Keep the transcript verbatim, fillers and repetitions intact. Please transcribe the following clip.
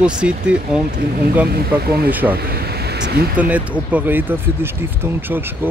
City und in Ungarn in Bargonischak. Internet-Operator für die Stiftung George.